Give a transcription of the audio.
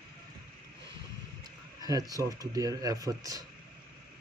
Hats off to their efforts.